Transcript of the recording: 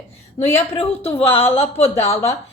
Ну, я приготувала, подала.